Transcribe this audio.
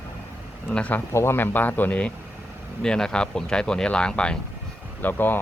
นะครับ เพราะว่าแมมบ้าตัวนี้ เนี่ยนะครับ ผมใช้ตัวนี้ล้างไป แล้วก็